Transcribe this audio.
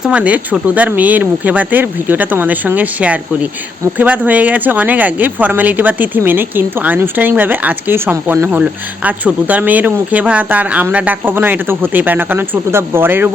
তোমাদের ছোটুদার মেয়ের মুখে ভাতের ভিডিওটা তোমাদের সঙ্গে শেয়ার করি। মুখে ভাত হয়ে গেছে অনেক আগে, ফর্মালিটি বা তিথি মেনে, কিন্তু আনুষ্ঠানিকভাবে আজকেই সম্পন্ন হলো। আর ছোটুদার মেয়ের মুখে ভাত আর আমরা ডাক পাবো না, এটা তো হতেই পারে না, কারণ ছোটুদা বরের।